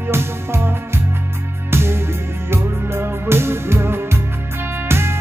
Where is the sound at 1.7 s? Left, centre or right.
Right.